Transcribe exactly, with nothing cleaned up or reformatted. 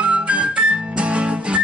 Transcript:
(no speech)